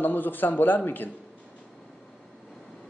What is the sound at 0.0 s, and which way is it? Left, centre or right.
Speech, left.